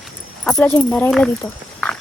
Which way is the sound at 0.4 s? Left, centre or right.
Centre.